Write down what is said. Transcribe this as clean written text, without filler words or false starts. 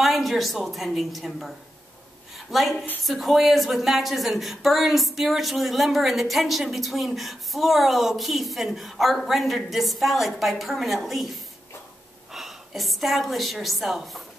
Find your soul tending timber. Light sequoias with matches and burn spiritually limber in the tension between floral O'Keeffe and art rendered dysphallic by permanent leaf. Establish yourself.